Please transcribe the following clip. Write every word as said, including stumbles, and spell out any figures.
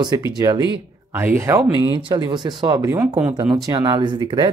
Você pedia ali, aí realmente ali você só abria uma conta, não tinha análise de crédito.